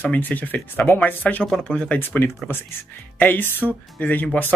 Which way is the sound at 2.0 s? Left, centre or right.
Left.